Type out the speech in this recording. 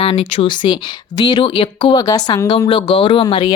చూసి వీరు ఎక్కువగా సంఘంలో గౌరవ మర్యాద.